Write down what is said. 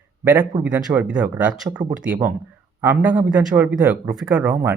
ব্যারাকপুর বিধানসভার বিধায়ক রাজ চক্রবর্তী এবং আমডাঙ্গা বিধানসভার বিধায়ক রফিকুর রহমান।